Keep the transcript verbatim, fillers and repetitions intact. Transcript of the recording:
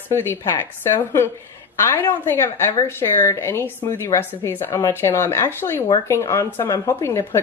Smoothie pack. So I don't think I've ever shared any smoothie recipes on my channel. I'm actually working on some. I'm hoping to put